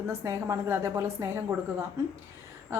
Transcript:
സ്നേഹമാണെങ്കിൽ അതേപോലെ സ്നേഹം കൊടുക്കുക.